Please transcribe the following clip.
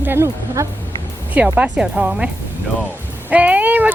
สนุกครับ เสียวป้าเสียวท้องไหม No. เอ้ยเมื่อ